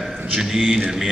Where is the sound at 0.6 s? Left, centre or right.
Right.